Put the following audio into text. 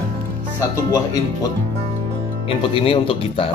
Satu buah input. Input ini untuk gitar.